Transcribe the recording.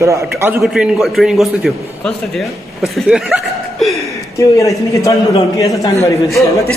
तर आजको ट्रेनिङ कस्तो थियो? कस्तो थियो? कस्तो थियो? त्यो एउटा थियो नि कि चन्डु डन के यसो चानबारीको स्टाइलमा।